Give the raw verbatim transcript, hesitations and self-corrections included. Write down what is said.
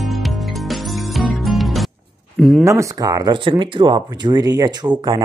નમસ્કાર દર્શક મિત્રો, આપ જોઈ રહ્યા છો કાના.